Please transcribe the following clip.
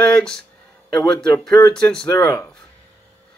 Legs, and with the appearance thereof.